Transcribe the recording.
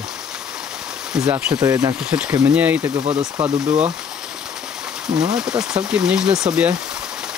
Zawsze to jednak troszeczkę mniej tego wodospadu było. No a teraz całkiem nieźle sobie.